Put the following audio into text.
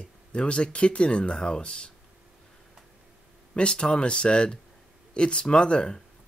There was a kitten in the house. Miss Thomas said, "It's Mother.